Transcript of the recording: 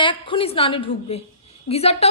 এক্ষুনি স্নানে ঢুকবে। গিজারটা।